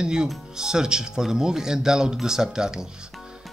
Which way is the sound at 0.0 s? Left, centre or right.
Centre.